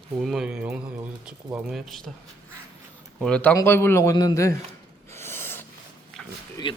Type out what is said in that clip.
오늘 영상 여기서 찍고 마무리합시다. 원래 딴 거 해보려고 했는데 이게.